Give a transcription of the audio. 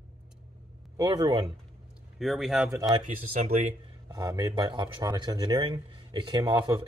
Hello everyone, here we have an eyepiece assembly made by Optronics Engineering. It came off of